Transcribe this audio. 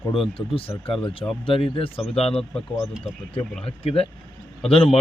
ಕೊಡುವಂಥದ್ದು ಸರ್ಕಾರದ ಜವಾಬ್ದಾರಿ ಇದೆ. ಸಂವಿಧಾನಾತ್ಮಕವಾದಂಥ ಪ್ರತಿಯೊಬ್ಬರ ಹಕ್ಕಿದೆ. ಅದನ್ನು.